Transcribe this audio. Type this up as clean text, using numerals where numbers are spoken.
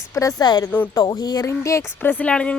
Express ആയിരുന്നു കേട്ടോ. Air India എക്സ്പ്രസ്സിലാണ്.